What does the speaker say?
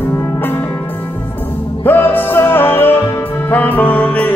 A song of harmony.